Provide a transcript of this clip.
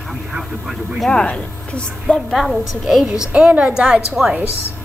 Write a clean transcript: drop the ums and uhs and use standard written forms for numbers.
We have to find a way to reach God, because that battle took ages, and I died twice.